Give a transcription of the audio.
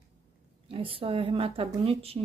É só arrematar bonitinho.